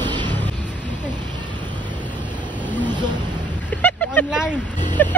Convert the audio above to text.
Loser. One line.